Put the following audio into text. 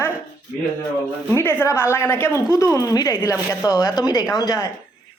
মিঠাই ছাড়া ভাল লাগে না, কেমন কুদুন মিঠাই দিলাম, এত এত মিঠাই খাওন যায়।